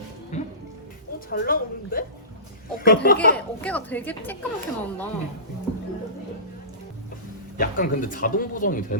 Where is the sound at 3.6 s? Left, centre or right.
Centre.